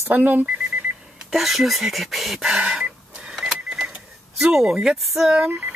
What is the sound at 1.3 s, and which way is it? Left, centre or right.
Speech, centre.